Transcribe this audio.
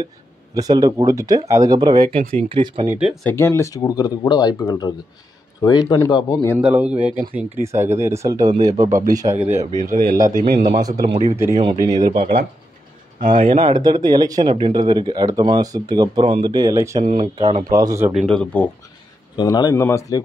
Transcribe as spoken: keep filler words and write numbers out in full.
ரிசல்ட்டை கொடுத்துட்டு அதுக்கப்புறம் வேக்கன்சி இன்க்ரீஸ் பண்ணிவிட்டு செகண்ட் லிஸ்ட் கொடுக்குறதுக்கு கூட வாய்ப்புகள் இருக்குது. ஸோ வெயிட் பண்ணி பார்ப்போம் எந்த அளவுக்கு வேகன்சி இன்க்ரீஸ் ஆகுது, ரிசல்ட்டை வந்து எப்போ பப்ளிஷ் ஆகுது அப்படின்றது எல்லாத்தையுமே இந்த மாதத்தில் முடிவு தெரியும் அப்படின்னு எதிர்பார்க்கலாம். ஏன்னா அடுத்தடுத்து எலெக்ஷன் அப்படின்றது இருக்குது. அடுத்த மாதத்துக்கு அப்புறம் வந்துட்டு எலெக்ஷனுக்கான ப்ராசஸ் அப்படின்றது போகும். ஸோ அதனால் இந்த மாதத்துலேயே.